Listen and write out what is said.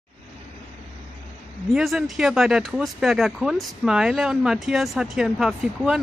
Wir sind hier bei der Trostberger Kunstmeile und Matthias hat hier ein paar Figuren